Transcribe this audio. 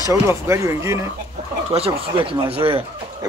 Shauri wafugaji wengine tuache kufuga kimazoea.